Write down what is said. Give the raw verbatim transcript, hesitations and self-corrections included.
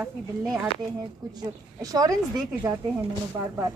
काफ़ी मिलने आते हैं, कुछ एश्योरेंस दे के जाते हैं दोनों बार बार।